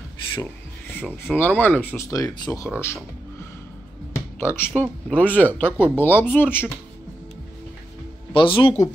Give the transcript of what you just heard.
Все, все, все нормально, все стоит, все хорошо. Так что, друзья, такой был обзорчик. По звуку.